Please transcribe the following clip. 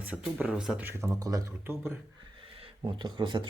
Це добре, розеточки там на колектор добре. От так розеточки.